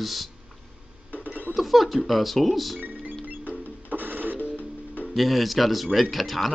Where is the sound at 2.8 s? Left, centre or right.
Right.